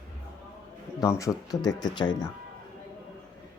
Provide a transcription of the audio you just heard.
ধ্বংসত্ব দেখতে চাই না।